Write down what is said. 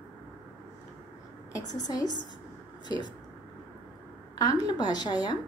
Exercise 5. आङ्ग्लभाषायां।